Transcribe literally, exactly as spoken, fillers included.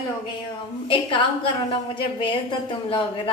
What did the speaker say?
हो गई हूँ। एक काम करो ना, मुझे भेज दो तुम लोग।